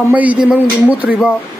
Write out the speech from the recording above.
ꯃꯩꯗꯤ ꯃꯅꯨꯡꯗꯤ ꯃꯨꯠꯇ꯭ꯔꯤꯕ꯫